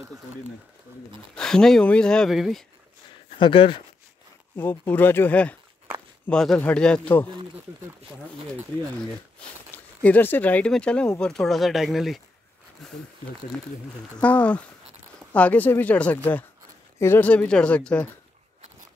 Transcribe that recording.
नहीं, उम्मीद है अभी भी, अगर वो पूरा जो है बादल हट जाए तो। इधर से राइट में चलें ऊपर थोड़ा सा डायगनली। हाँ, आगे से भी चढ़ सकता है, इधर से भी चढ़ सकता है।